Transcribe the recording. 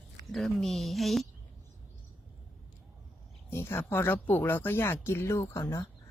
เริ่มมีให้ นี่ค่ะ พอเราปลูกเราก็อยากกินลูกเขาเนาะ